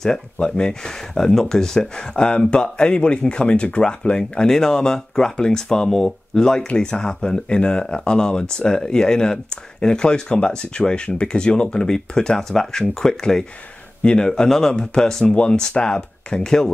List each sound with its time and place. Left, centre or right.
0.4 s speech: centre